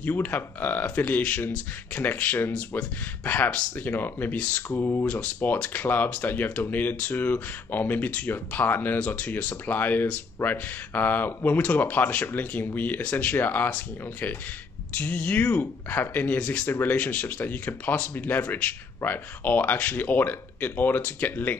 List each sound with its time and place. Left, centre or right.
0.0 s speech: left
4.7 s speech: left
5.0 s speech: left